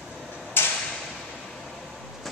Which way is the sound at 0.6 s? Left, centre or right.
Left.